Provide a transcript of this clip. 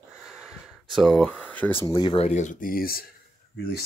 So, show you some lever ideas with these. Really